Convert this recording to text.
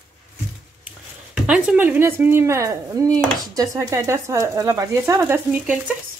هانتوما البنات مني شداتها كاع دارتها على بعضياتها، راه دارت ميكا لتحت.